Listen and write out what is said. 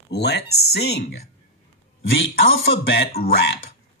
Let's sing. The Alphabet Rap.